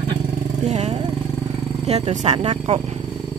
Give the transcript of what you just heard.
Theo tôi sản ra cậu.